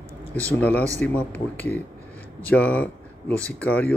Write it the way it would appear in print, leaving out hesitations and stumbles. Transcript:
Es una lástima porque ya los sicarios.